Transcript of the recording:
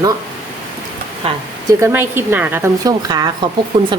เนาะ ค่ะ เจอกันใหม่คลิปหน้าค่ะท่านผู้ชมค่ะ ขอบพระคุณสำ